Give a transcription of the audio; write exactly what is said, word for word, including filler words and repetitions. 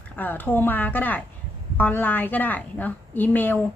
โทรมาก็ได้ ออนไลน์ก็ได้เนาะอีเมล